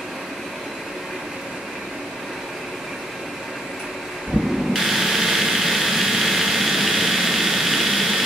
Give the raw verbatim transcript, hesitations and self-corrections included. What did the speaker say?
(no speech)